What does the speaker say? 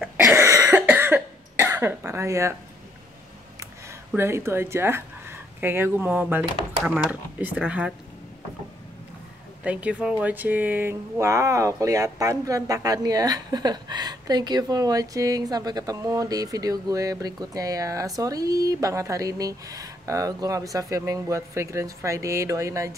Parah ya. Udah itu aja. Kayaknya gue mau balik ke kamar istirahat. Thank you for watching. Wow, kelihatan berantakannya. Thank you for watching. Sampai ketemu di video gue berikutnya ya. Sorry banget hari ini gue nggak bisa filming buat Fragrance Friday. Doain aja.